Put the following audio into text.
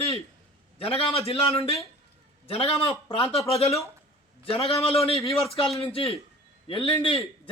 జనగామ జిల్లా నుండి జనగామ ప్రాంత ప్రజలు జనగామలోని వీవర్స్ కాలనీ నుంచి ఎల్లుండి.